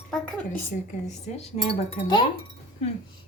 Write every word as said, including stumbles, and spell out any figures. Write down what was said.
Bakın. Karıştır karıştır. Neye bakalım? Hı.